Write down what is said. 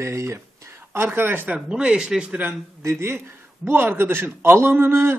Arkadaşlar, bunu eşleştiren dediği bu arkadaşın alanını.